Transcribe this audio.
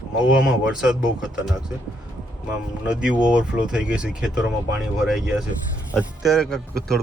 મહુવામાં વરસાદ બહુ ખતરનાક છે. આમ નદી ઓવરફ્લો થઈ ગઈ છે, ખેતરોમાં પાણી ભરાઈ ગયા છે. અત્યારે કંઈક.